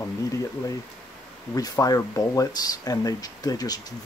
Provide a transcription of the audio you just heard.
Immediately. We fire bullets and they just